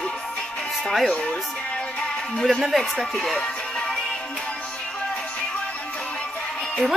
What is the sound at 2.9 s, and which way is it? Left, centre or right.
Speech, centre.